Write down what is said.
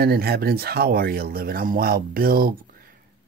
Inhabitants, how are you living? I'm Wild Bill.